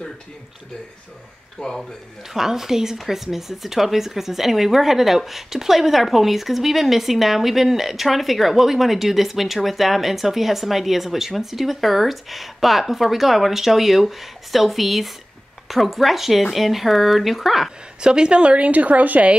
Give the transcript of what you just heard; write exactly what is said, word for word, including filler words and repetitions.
thirteenth today, so twelve days, yeah. twelve days of Christmas. It's the twelve days of Christmas. Anyway, we're headed out to play with our ponies because we've been missing them. We've been trying to figure out what we want to do this winter with them, and Sophie has some ideas of what she wants to do with hers. But before we go, I want to show you Sophie's progression in her new craft. Sophie's been learning to crochet.